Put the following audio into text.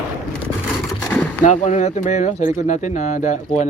Nakakuha na natin ba yun, no? Sa likod natin, na kuha.